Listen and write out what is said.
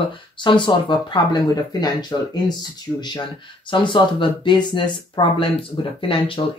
Some sort of a problem with a financial institution, some sort of a business problems with a financial